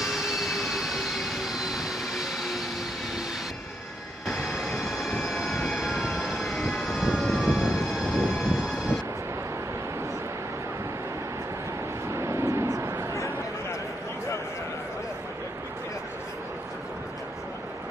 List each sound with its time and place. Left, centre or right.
0.0 s vehicle: centre
4.3 s vehicle: centre
7.4 s train: centre
12.1 s vehicle: right